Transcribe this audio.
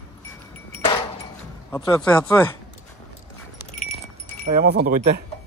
熱い熱い熱い。はい、山さんのとこ行って。